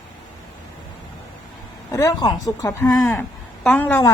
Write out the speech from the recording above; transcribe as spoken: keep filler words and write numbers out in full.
เรื่องของสุขภาพต้องระวัง